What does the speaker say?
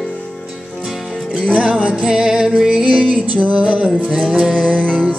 And now I can't reach your face.